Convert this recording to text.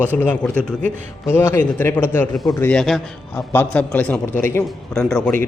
வசூல் தான் கொடுத்துட்ருக்கு. பொதுவாக இந்த திரைப்படத்தை ரிப்போர்ட் ரீதியாக பாக்ஸ் ஆஃப் கலெக்ஷனை பொறுத்த வரைக்கும் 2.5 கோடி.